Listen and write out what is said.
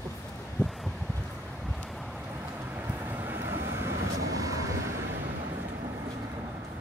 (no speech)